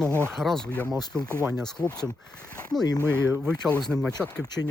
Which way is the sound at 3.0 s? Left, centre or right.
Right.